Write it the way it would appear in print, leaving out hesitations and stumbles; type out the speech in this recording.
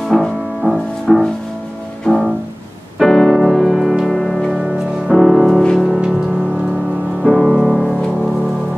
(no speech)